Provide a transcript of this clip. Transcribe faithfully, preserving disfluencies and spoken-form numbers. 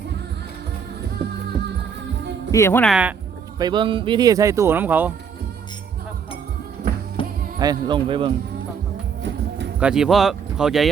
พี่หัวหน้าไปเบิ่งวิธีใส่ตู้น้ำเขา ไปลงไปเบิ่ง กะสิพ่อเข้าใจ.